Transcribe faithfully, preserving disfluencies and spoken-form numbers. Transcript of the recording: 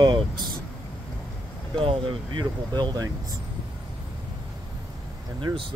Folks, look at all those beautiful buildings. And there's